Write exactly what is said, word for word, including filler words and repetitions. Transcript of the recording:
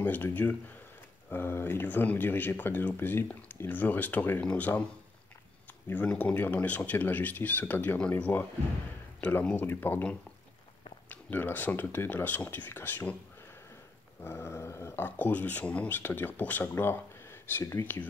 De Dieu. Euh, il veut nous diriger près des eaux paisibles, il veut restaurer nos âmes, il veut nous conduire dans les sentiers de la justice, c'est-à-dire dans les voies de l'amour, du pardon, de la sainteté, de la sanctification, euh, à cause de son nom, c'est-à-dire pour sa gloire. C'est lui qui veut.